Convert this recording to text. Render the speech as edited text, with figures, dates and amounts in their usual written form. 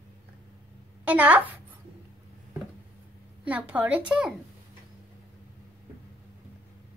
Enough. Now pour it in.